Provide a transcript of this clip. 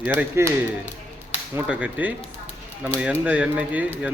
இறக்கி மூட்டை கட்டி நம்ம எந்த எண்ணெய்க்கு.